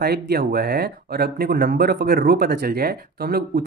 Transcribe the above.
5 दिया हुआ है और अपने को नंबर ऑफ अगर रो पता चल जाए तो हम लोग।